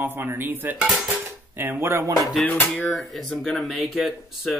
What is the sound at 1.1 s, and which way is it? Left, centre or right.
Dishes, right.